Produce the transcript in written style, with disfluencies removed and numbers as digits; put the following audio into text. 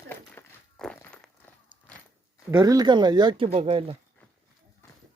धरील का नाही? या की बघायला.